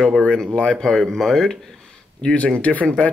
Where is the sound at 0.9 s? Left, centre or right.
Centre.